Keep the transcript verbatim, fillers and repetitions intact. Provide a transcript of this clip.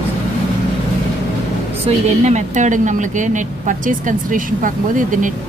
So இது என்ன மெத்தடுங்க நம்மளுக்கு? Net purchase consideration பார்க்கும்போது இது நெட்.